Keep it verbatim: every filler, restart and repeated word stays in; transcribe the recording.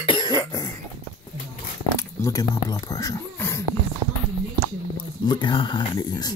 Look at my blood pressure. Look at how high it is.